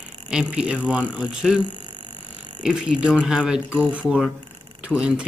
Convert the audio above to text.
NPF102. If you don't have it, go for 2N10.